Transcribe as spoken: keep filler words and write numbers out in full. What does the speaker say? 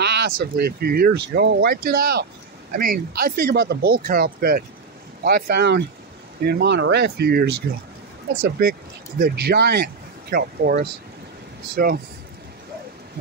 Massively a few years ago, wiped it out. I mean, I think about the bull kelp that I found in Monterey a few years ago. That's a big, the giant kelp forest. So.